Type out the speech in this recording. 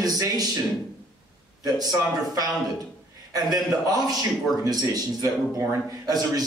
Organization that Sandra founded, and then the offshoot organizations that were born as a result.